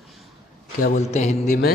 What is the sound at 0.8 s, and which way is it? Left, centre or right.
Speech, left.